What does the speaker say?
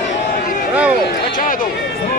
Bravo, Machado.